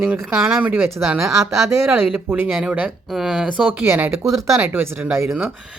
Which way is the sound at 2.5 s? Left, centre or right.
Centre.